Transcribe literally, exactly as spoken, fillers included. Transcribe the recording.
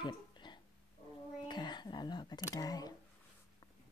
เก็บ ค่ะแล้วเราก็จะได้